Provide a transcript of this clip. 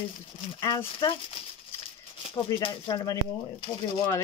From Asda. Probably don't sell them anymore. It's probably a while